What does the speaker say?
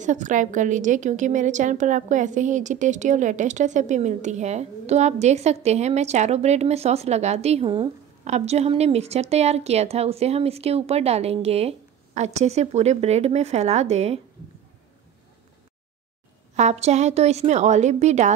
Subscribe कर लीजिए, क्योंकि मेरे चैनल पर आपको ऐसे ही इजी, टेस्टी और लेटेस्ट रेसिपी मिलती है। तो आप देख सकते हैं मैं चारों ब्रेड में सॉस लगा दी हूँ। अब जो हमने मिक्सचर तैयार किया था उसे हम इसके ऊपर डालेंगे। अच्छे से पूरे ब्रेड में फैला दें। आप चाहें तो इसमें ऑलिव भी डाल।